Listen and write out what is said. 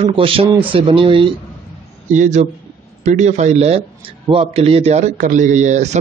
Question से बनी हुई ये जो PDF file है वो आपके लिए तैयार कर ली गई है।